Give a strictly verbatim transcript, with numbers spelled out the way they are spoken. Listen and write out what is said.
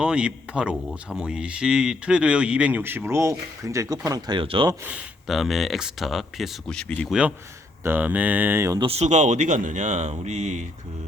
이팔오 삼오 이십 treadwear 이백육십으로 굉장히 끝판왕 타이어죠. 그다음에 엑스타 피에스 구십일이고요. 그다음에 연도수가 어디 갔느냐? 우리 그.